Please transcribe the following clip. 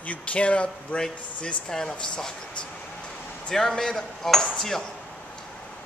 You cannot break this kind of socket. They are made of steel.